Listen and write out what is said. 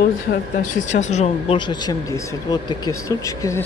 Сейчас уже больше, чем 10. Вот такие стульчики здесь.